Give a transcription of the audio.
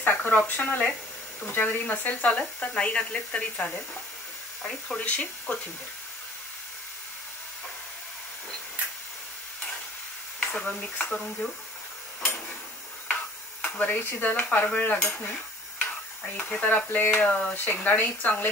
साखर ऑप्शनल आहे, तुमच्या घरी नसेल चालत तर नाही घातलेत तरी चालेल. आणि थोडीशी कोथिंबीर. सगळं मिक्स करून घेऊ. वरई शिजायला फार वेळ लागत नाही. आणि इथे तर आपले शेंगदाणे चांगले.